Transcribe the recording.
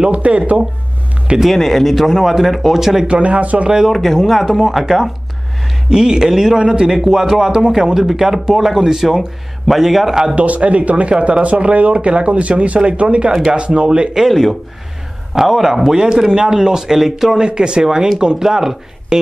Octeto, que tiene el nitrógeno va a tener 8 electrones a su alrededor, que es un átomo acá, y el hidrógeno tiene 4 átomos que va a multiplicar por la condición, va a llegar a 2 electrones que va a estar a su alrededor, que es la condición isoelectrónica al gas noble helio. Ahora voy a determinar los electrones que se van a encontrar.